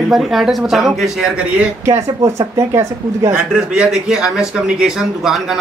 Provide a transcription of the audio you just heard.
एक बार एड्रेस बता दो, के शेयर करिए, कैसे पहुंच सकते हैं, कैसे कूद गया एड्रेस भैया। देखिए MS communication दुकान का।